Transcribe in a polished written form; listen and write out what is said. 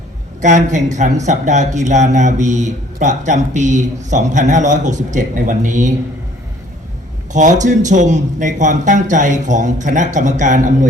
การแข่งขันสัปดาห์กีฬานาวีประจำปี 2567 ในวันนี้ ขอชื่นชมในความตั้งใจของคณะกรรมการอำนวย